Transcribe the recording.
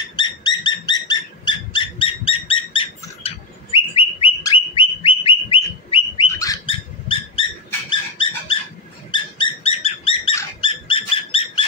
(no speech)